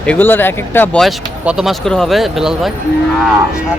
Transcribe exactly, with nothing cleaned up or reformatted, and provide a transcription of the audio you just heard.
এগুলোর এক একটা বয়স কত মাস করে হবে বেলাল ভাই? সাত।